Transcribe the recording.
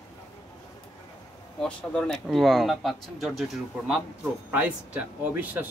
অসাধারণ একটি ওড়না পাচ্ছেন জর্জেটের উপর, মাত্র প্রাইসটা অবিশ্বাস্য।